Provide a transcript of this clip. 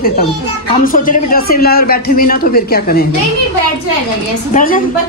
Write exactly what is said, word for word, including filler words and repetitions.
हम सोच रहे ड्रेस भी लाए और बैठे भी ना, तो फिर क्या करें? नहीं नहीं बैठ जाएगा ये। बैठ जाएगा?